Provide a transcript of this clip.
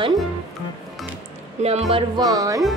Number 1.